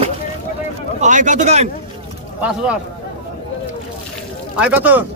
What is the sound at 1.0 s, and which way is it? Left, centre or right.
Speech, right.